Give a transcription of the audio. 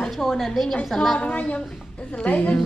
ឈរនៅនេះខ្ញុំសន្លឹក ខ្ញុំសលេង។